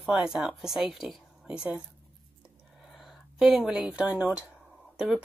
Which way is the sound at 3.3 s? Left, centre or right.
Centre.